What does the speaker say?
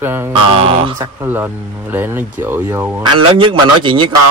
Cái miếng sắt nó lên để nó dựa vô. Anh lớn nhất mà nói chuyện với con.